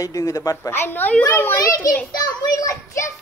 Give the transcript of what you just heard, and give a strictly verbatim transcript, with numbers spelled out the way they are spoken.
Are you doing with the bird pie? I know you don't want it to make some. We like just.